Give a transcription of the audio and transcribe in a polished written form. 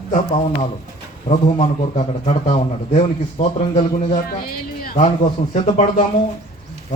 భవనాలు ప్రభు మన కొరకు అక్కడ కడతా ఉన్నాడు. దేవునికి స్తోత్రం కలుగును గాక. దానికోసం సిద్ధపడదాము.